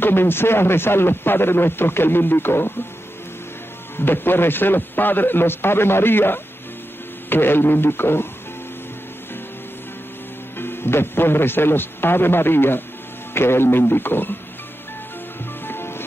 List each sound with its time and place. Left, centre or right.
0.0 s speech: left
3.9 s speech: left
10.6 s speech: left
15.6 s music: left